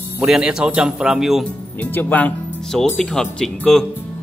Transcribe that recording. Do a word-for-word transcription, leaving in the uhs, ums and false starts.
Model S sáu trăm Premium, những chiếc vang số tích hợp chỉnh cơ.